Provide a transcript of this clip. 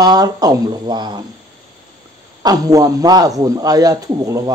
A awm lova, a hmuam hma vun aia thuk lova.